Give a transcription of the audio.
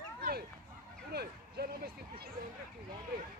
Puno je, Puno je, Žen, omesti tu šudu, Andrej, Andrej.